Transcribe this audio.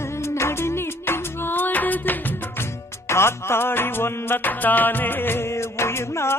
நடுநெத்தி வாடுது. ஆத்தாடி ஒன்னத்தானே உயிர்.